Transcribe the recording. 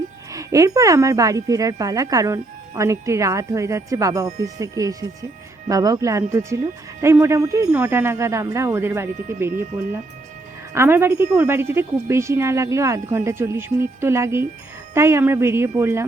এরপর আমার বাড়ি ফেরার পালা, কারণ অনেকটাই রাত হয়ে যাচ্ছে। বাবা অফিস থেকে এসেছে, বাবাও ক্লান্ত ছিল, তাই মোটামুটি 9টা নাগাদ আমরা ওদের বাড়ি থেকে বেরিয়ে পড়লাম। আমার বাড়ি থেকে ওর বাড়ি যেতে খুব বেশি না লাগলেও আধ ঘন্টা 40 মিনিট তো লাগেই, তাই আমরা বেরিয়ে পড়লাম।